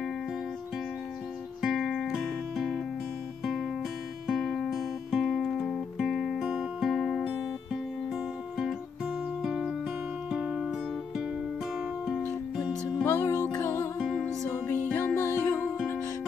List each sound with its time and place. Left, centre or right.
1.6 s music: centre
13.0 s music: left
14.9 s music: left